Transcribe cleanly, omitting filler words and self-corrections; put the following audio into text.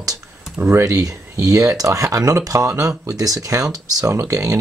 Ready yet. I'm not a partner with this account, so I'm not getting any.